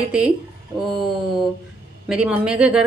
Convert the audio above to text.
थी वो मेरी मम्मी के घर।